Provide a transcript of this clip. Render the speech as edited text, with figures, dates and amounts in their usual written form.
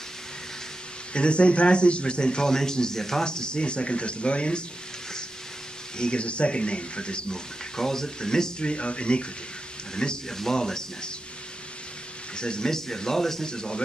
In the same passage where St. Paul mentions the apostasy in 2 Thessalonians, he gives a second name for this movement. He calls it the mystery of iniquity, or the mystery of lawlessness. He says the mystery of lawlessness is already